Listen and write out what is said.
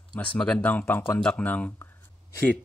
Mas magandang pang-conduct ng heat.